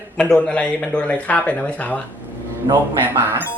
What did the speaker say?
มันโดนอะไรฆ่าไปนะเมื่อเช้าอะ นกแม่หมา